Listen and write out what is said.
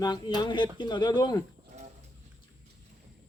มักอิหยังเฮ็ดกินเอาเด้อลุง